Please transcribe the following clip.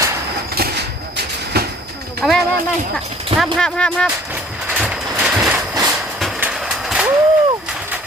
เอาแม่แม่แม่ ฮับฮับฮับฮับ